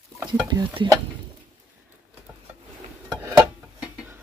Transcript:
Где пятый?